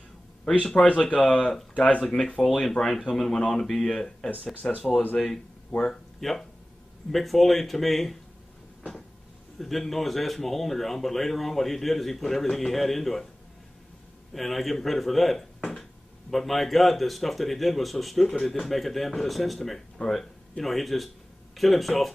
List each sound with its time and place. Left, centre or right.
0.8 s speech: left
2.0 s speech: centre
9.6 s speech: centre
14.3 s speech: centre
20.0 s speech: left
20.6 s speech: centre